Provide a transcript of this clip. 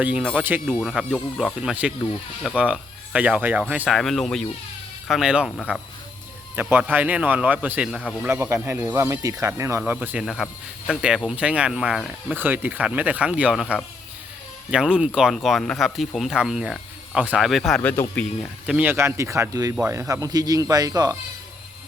ยิงเราก็เช็คดูนะครับ ยกลูกดอกขึ้นมาเช็คดู แล้วก็เขย่าเขย่าให้สายมันลงไปอยู่ข้างในร่องนะครับ จะปลอดภัยแน่นอน100%นะครับ ผมรับประกันให้เลยว่าไม่ติดขัดแน่นอน100%นะครับ ตั้งแต่ผมใช้งานมาไม่เคยติดขัดแม้แต่ครั้งเดียวนะครับ อย่างรุ่นก่อนๆนะครับ ที่ผมทำเนี่ยเอาสายไปพาดไว้ตรงปีกเนี่ยจะมีอาการติดขัดอยู่บ่อยๆนะครับบางทียิงไปก็